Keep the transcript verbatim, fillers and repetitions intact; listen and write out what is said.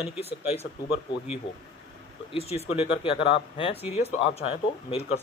यानी कि सत्ताईस अक्टूबर को ही हो। तो इस चीज़ को लेकर के अगर आप हैं सीरियस तो आप चाहें तो मेल कर।